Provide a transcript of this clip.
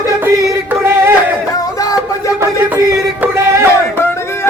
پیر کڑے، جیوندا پنج پنج پیر کڑے۔ بن گیا۔